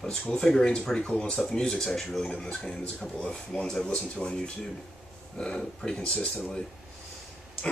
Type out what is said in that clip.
But it's cool. The figurines are pretty cool and stuff. The music's actually really good in this game. There's a couple of ones I've listened to on YouTube pretty consistently.